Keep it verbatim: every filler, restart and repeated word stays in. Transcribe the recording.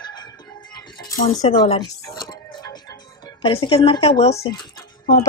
once dólares. Parece que es marca Wilson. Como